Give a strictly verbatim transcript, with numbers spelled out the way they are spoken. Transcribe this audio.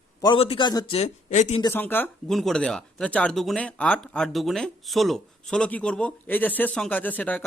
পরবর্তী কাজ হচ্ছে এই তিনটে সংখ্যা গুণ করে দেওয়া। তাহলে চার দুগুণে আট, আট দুগুণে ষোলো। ষোলো কী করবো? এই যে শেষ সংখ্যা আছে সেটা।